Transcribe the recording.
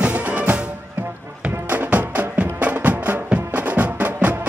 (no speech)